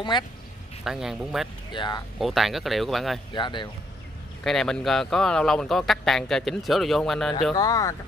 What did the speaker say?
Mét. Tán ngang 4 mét. Dạ. Bộ tàn rất là đều các bạn ơi. Dạ đều. Cây này mình có lâu lâu mình có cắt tàn chỉnh sửa rồi vô không anh? Dạ, chưa? Có.